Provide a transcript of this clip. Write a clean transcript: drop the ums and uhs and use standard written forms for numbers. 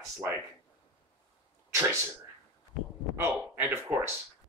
Like Tracer. Oh, and of course,